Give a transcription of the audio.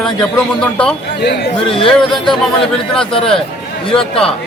ఎప్పుడూ ముందుంటాం. మీరు ఏ విధంగా మమ్మల్ని పిలిచినా సరే ఈ యొక్క